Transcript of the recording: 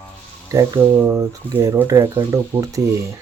ಟ್ಯಾಕ್ಟ್ರುಗೆ rotary ಹಾಕೊಂಡು ಪೂರ್ತಿ.